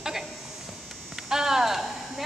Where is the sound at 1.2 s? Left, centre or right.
Centre.